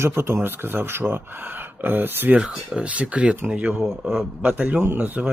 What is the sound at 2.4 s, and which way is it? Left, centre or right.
Speech, centre.